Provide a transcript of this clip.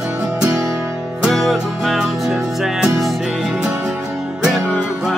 Over the mountains and the sea, the river.